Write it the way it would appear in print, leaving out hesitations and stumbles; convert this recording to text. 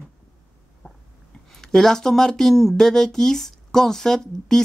El Aston Martin DBX Concept.